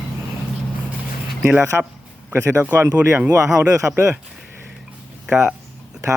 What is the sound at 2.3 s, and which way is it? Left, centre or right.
Speech, right.